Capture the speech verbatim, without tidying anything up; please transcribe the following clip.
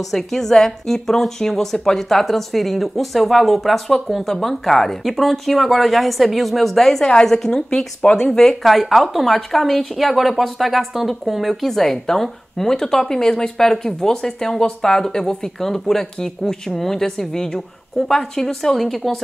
Você quiser e prontinho, você pode estar transferindo o seu valor para sua conta bancária. E prontinho, agora já recebi os meus dez reais aqui no Pix, podem ver, cai automaticamente e agora eu posso estar gastando como eu quiser. Então, muito top mesmo, eu espero que vocês tenham gostado. Eu vou ficando por aqui, curte muito esse vídeo, compartilhe o seu link com seu